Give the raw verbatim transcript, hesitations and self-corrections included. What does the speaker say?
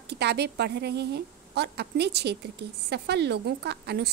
किताबें पढ़ रहे हैं और अपने क्षेत्र के सफल लोगों का।